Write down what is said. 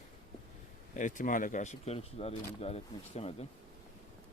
Her ihtimale karşı körüksüz arıya müdahale etmek istemedim.